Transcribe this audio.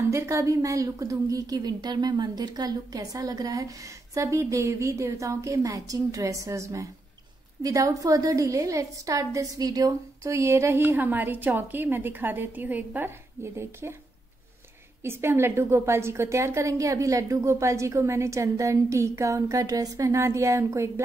मंदिर का भी मैं लुक दूंगी कि विंटर में मंदिर का लुक कैसा लग रहा है, सभी देवी देवताओं के मैचिंग ड्रेसेस में। Without further delay let's start this video. तो ये रही हमारी चौकी, मैं दिखा देती हूँ एक बार। ये देखिए, इस पे हम लड्डू गोपाल जी को तैयार करेंगे। अभी लड्डू गोपाल जी को मैंने चंदन टीका, उनका ड्रेस पहना दिया है, उनको एक